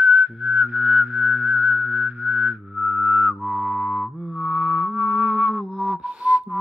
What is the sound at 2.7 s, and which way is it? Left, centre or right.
Music, centre.